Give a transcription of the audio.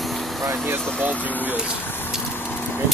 Right, he has the bulging wheels.